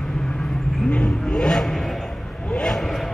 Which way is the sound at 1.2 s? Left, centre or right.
Centre.